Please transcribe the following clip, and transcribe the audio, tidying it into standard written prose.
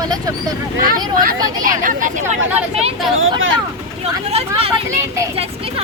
చెప్తారు. అదే రోడ్డు మీద ఎలా చెప్పాలో అలా చెప్తారు. జస్టిస్.